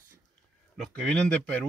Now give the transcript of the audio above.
Los que vienen de Perú.